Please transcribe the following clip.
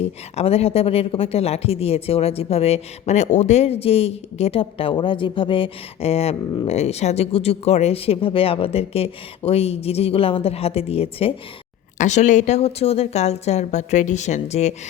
আমাদের হাতে আবার এরকম একটা লাঠি দিয়েছে। ওরা যেভাবে মানে ওদের যেই গেট আপটা, ওরা যেভাবে সাজুগুজু করে সেভাবে আমাদেরকে ওই জিনিসগুলো আমাদের হাতে দিয়েছে। আসলে এটা হচ্ছে ওদের কালচার বা ট্রেডিশন যে।